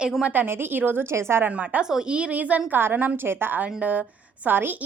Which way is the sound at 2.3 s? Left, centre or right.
Right.